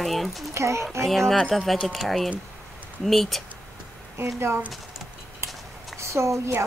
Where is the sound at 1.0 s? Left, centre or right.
Centre.